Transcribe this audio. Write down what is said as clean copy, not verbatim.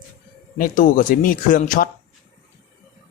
ในตู้ก็สิมีเครื่องช็อต